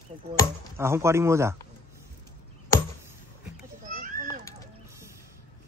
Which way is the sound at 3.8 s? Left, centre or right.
Right.